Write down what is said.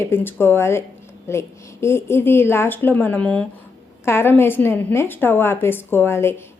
వేపించుకోవాలి. ఇది లాస్ట్లో మనము కారం వేసిన వెంటనే స్టవ్ ఆపేసుకోవాలి.